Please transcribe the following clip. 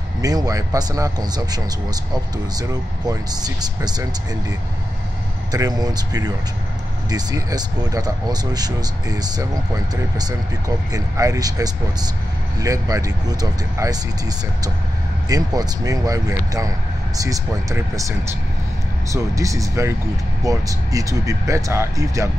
Meanwhile, personal consumption was up to 0.6% in the 3-month period. The CSO data also shows a 7.3% pickup in Irish exports, led by the growth of the ICT sector. Imports, meanwhile, were down 6.3%. So this is very good, but it will be better if their